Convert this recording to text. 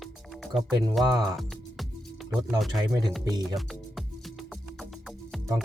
ก็เป็นว่า รถเราใช้ไม่ถึงปีครับ ต้อง